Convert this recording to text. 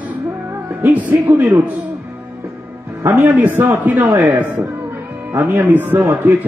Em 5 minutos. A minha missão aqui não é essa. A minha missão aqui é te